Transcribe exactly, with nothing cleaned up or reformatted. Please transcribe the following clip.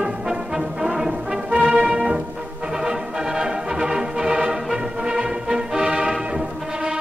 (no speech)